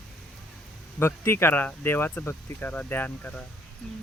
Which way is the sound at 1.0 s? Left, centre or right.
Left.